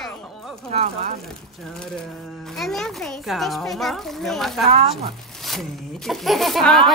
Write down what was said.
Calma, abre. É minha vez. Calma. Deixa eu pegar primeiro. Calma. Gente, que...